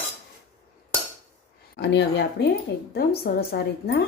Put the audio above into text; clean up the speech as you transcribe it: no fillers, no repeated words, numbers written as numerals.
અને હવે આપણે એકદમ સરસ આ રીતના.